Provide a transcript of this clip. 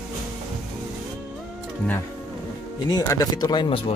Nah, ini ada fitur lain Mas Bos.